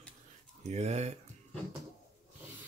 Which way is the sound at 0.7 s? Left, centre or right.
Right.